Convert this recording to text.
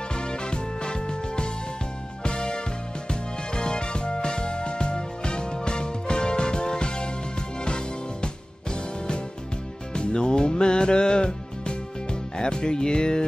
No matter after years.